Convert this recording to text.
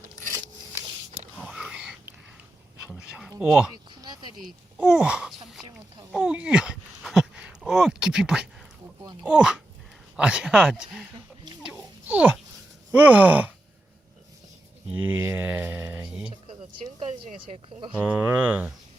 손으로 잡아. 우와. 몸집이 큰 애들이 오, 참질 못하고 오, 예. 어, 깊이 빠. 오버하는. 어, 아니야. 우와, 우와. 예. 진짜 크다. 지금까지 중에 제일 큰 거. 어.